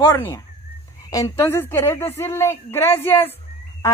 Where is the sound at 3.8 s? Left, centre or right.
Centre.